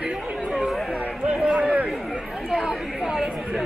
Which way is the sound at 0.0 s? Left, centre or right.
Centre.